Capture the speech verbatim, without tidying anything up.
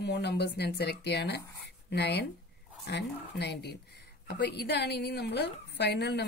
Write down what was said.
More numbers ഞാൻ select ചെയ്യാണ്, nine and nineteen. അപ്പൊ ഇതാണ് ഇനി നമ്മൾ ഫൈനൽ.